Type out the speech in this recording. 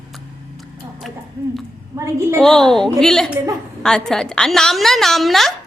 মানে গিলে। ও গিলে, আচ্ছা আচ্ছা। আর নাম না, নাম না।